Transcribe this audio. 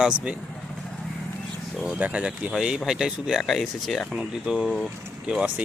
আসবে। তো দেখা যাক কী হয়। এই ভাইটাই শুধু একাই এসেছে, এখন অবধি তো কেউ আসেই।